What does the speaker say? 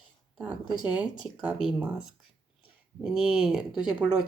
Так, дуже цікавий маск. Мені дуже було.